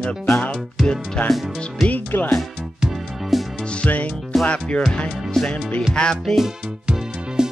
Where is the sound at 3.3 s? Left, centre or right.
Centre.